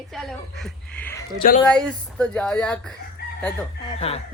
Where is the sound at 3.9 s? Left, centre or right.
Left.